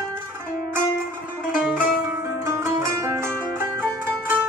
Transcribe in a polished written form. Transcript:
(no speech)